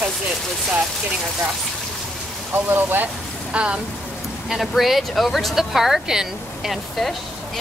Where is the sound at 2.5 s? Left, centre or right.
Right.